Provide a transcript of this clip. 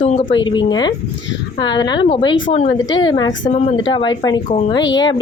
தூங்க போயிடுவீங்க. அதனால் மொபைல் ஃபோன் வந்துட்டு மேக்ஸிமம் வந்துட்டு அவாய்ட் பண்ணிக்கோங்க. ஏன்?